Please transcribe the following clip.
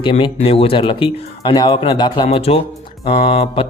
કે મેં 90,000 લખી અને આવકના દાખલામાં જો.